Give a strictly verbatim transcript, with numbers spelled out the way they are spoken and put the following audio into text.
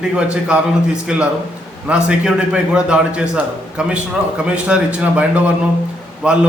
ఇంటికి వచ్చి కార్లను తీసుకెళ్లారు. నా సెక్యూరిటీపై కూడా దాడి చేశారు. కమిషనర్ కమిషనర్ ఇచ్చిన బైండోవర్ను వాళ్ళు.